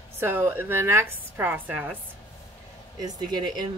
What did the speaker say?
So the next process is to get it in